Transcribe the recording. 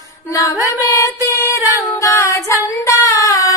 नभ में तिरंगा झंडा।